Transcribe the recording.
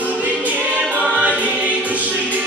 Глубине моей души.